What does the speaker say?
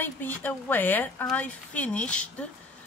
Be aware, I finished.